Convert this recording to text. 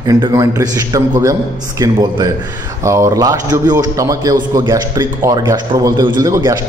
Integumentary system को भी हम स्किन बोलते हैं। और लास्ट जो भी वो स्टमक है उसको गैस्ट्रिक और गैस्ट्रो बोलते हैं। यूजुअली देखो।